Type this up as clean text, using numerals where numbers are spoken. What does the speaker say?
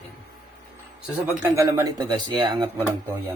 So sa pagtanggal naman ito guys, iaangat mo lang to yan.